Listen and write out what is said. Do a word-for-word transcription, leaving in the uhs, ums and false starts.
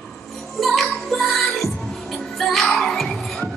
Nobody's invited.